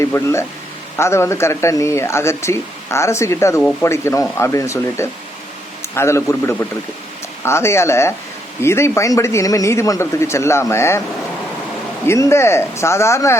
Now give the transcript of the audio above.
அடிப்படையில் அதை வந்து கரெக்டாக நீ அகற்றி அரசுக்கிட்ட அதை ஒப்படைக்கணும் அப்படின்னு சொல்லிட்டு அதில் குறிப்பிடப்பட்டிருக்கு. ஆகையால் இதை பயன்படுத்தி இனிமேல் நீதிமன்றத்துக்கு செல்லாமல் இந்த சாதாரண